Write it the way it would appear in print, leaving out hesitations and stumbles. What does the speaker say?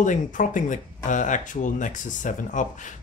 Propping the actual Nexus 7 up.